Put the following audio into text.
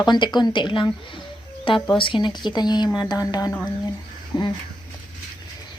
Konti-konti lang. Tapos, kinakikita niyo yung mga dahon-dahon ng onion.